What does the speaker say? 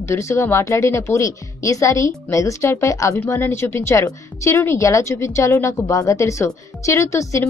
దురుసుగా మాట్లాడిన పూరి ఈసారి మెగాస్టార్ పై అభిమానాన్ని చూపించారు. చిరుని ఎలా చూపించాలో నాకు బాగా తెలుసు. చిరుతో సినిమా.